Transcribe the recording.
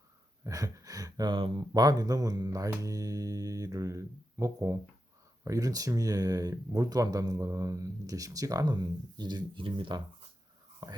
40이 넘은 나이를 먹고 이런 취미에 몰두한다는 거는 이게 쉽지가 않은 일입니다.